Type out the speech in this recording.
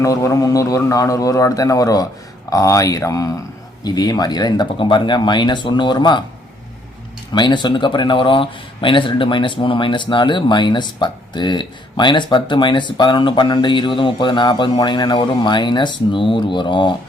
200 வரும், 300 வரும், 400 வரும். அடுத்து என்ன வரும்? 1000. இதே மாதிரி தான் இந்த பக்கம் பாருங்க, -1 வருமா? -1க்கு அப்புறம் என்ன வரும்? -2, -3, -4, -10, -10, -11, 12, 20, 30, 40 போனீங்கன்னா என்ன வரும்? -100 வரும்.